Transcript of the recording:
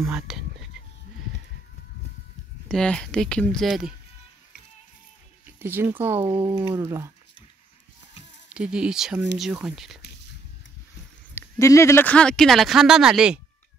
མ་ཐོན། དེ་ཁྱིམ་མཚེས་དེ། དེ་ཅིན་ཁ་འོ་རུ་ར། དེ་དེ་ཨི་ཆམ་ཇུ་ཁན་ཅིག། དེ་ལེ་དེ་ལ་ཁ་ཀི་ན་ལ་ཁ་ད་ན་ལེ།